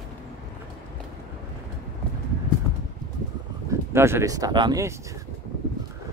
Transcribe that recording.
Даже ресторан есть.